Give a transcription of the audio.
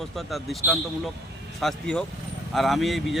তার দৃষ্টান্তমূলক শাস্তি হোক। আর আমি এই বিজেপি।